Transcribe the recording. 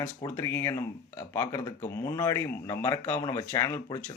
கொடுத்துருக்கீங்க. நம்ம பார்க்குறதுக்கு முன்னாடி நம்ம மறக்காமல் நம்ம சேனல் பிடிச்சி.